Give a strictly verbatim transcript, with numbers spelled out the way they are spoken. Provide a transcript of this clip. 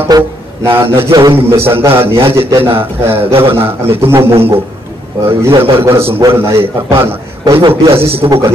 Hapo na najua wengi mmeshangaa ni aje tena uh, governor ametuma Mungo uh, yule ambaye alikuwa anasumbuana na yeye. Hapana. Kwa hivyo pia sisi tuko.